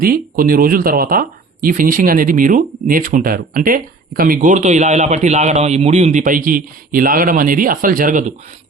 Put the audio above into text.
కొన్ని రోజుల తర్వాత ఈ ఫినిషింగ్ అనేది మీరు నేర్చుకుంటారు. అంటే ఇక మీ గోరుతో ఇలా ఇలా పట్టి లాగడం, ఈ ముడి ఉంది పైకి, ఈ లాగడం అనేది అస్సలు జరగదు.